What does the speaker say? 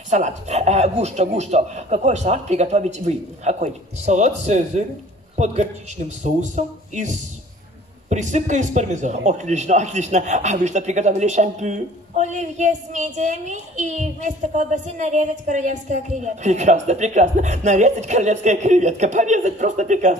Салат. Густо, густо. Какой салат приготовить вы? Какой? Салат «Цезарь» под горчичным соусом и с присыпкой из пармезана. Отлично, отлично. А вы что приготовили, шампу? Оливье с мидиями и вместо колбасы нарезать королевская креветка. Прекрасно, прекрасно. Нарезать королевская креветка, порезать просто прекрасно.